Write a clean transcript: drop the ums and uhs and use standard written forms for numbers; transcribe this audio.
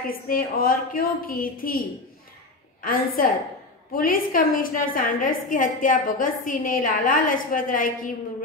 किसने और क्यों की थी? Answer, police commissioner Saunders की हत्या भगत सिंह ने लाला लाजपत राय की।